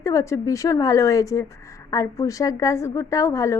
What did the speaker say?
দেখতে পাচ্ছ ভীষণ ভালো হয়েছে। আর পুঁইশাক গাছটাও ভালো।